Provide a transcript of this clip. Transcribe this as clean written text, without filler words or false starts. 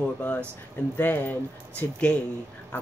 Tour bus, and then today I